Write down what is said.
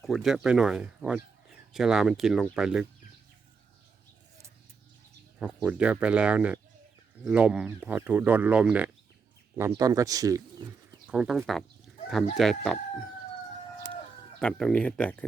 ขูดเยอะไปหน่อยเพราะเชื้อรามันกินลงไปลึก พอขูดเยอะไปแล้วเนี่ย ลมพอถูกโดนลมเนี่ย ลำต้นก็ฉีก คงต้องตัดทำใจตัด ตรงนี้ให้แตกขึ้น